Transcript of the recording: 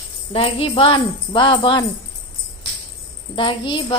Doggy ಬಾನ್ ಬಾ ಬಾನ್ doggy ಬಾ.